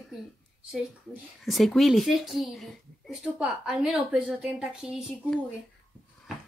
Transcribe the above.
6 kg. 6 kg? 6 kg. Questo qua almeno pesa 30 kg sicuri.